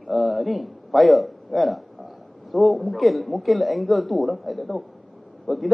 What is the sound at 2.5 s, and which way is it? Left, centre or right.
A man's voice, centre.